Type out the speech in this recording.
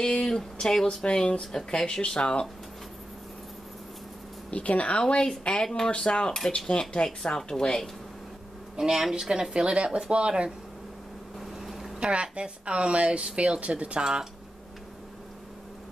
2 tablespoons of kosher salt. You can always add more salt, but you can't take salt away. And now I'm just going to fill it up with water. Alright, that's almost filled to the top.